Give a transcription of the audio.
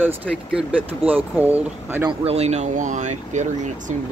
It does take a good bit to blow cold. I don't really know why. The other unit seemed to